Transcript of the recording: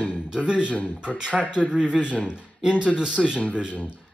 Division, protracted revision, into decision vision.